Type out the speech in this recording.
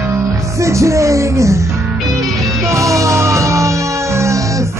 Featuring my